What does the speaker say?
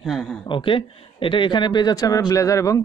হ্যাঁ হ্যাঁ। ওকে, এটা এখানে পেয়ে যাচ্ছে আপনার ব্লেজার এবং